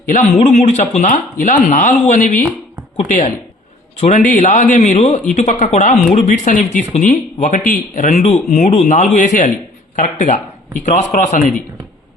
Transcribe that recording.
ఇలా 3 3 చప్పున ఇలా 4 అనేవి కుట్టేయాలి. చూడండి, ఇలాగే మీరు ఇటుపక్క కూడా 3 బీట్స్ అనేవి తీసుకుని 1 2 3 4 వేసేయాలి కరెక్ట్గా ఈ క్రాస్ క్రాస్ అనేది.